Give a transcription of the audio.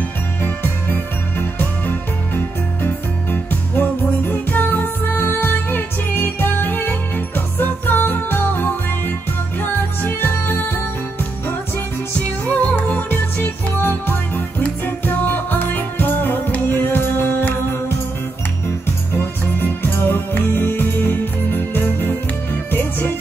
我为到西一台高速公路的大卡车，好亲像了一歌过，为前途爱打拼。我一口槟榔，提一。